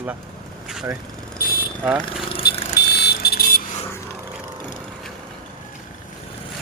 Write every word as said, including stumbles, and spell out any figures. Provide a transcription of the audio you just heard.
है।